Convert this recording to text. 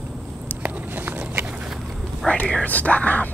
Right here is the.